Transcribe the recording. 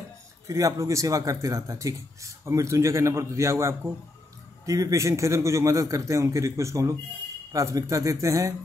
फिर भी आप लोगों की सेवा करते रहता है, ठीक है। और मृत्युंजय का नंबर तो दिया हुआ है आपको। टीबी पेशेंट खेदन को जो मदद करते हैं उनके रिक्वेस्ट को हम लोग प्राथमिकता देते हैं।